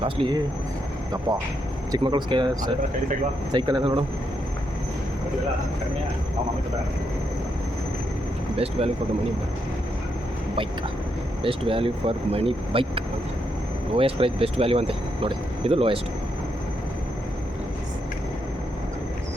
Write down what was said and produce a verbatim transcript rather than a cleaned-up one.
Costly ಅಪ್ಪ. ಚಿಕ್ಕ ಮಕ್ಕಳು ಸೈಕಲ್ ಎಲ್ಲ ನೋಡು. Best value for the money bike, best value for money bike ಅಂತ. Lowest price best value ಅಂತೆ ನೋಡಿ. ಇದು ಲೋಯೆಸ್ಟ್.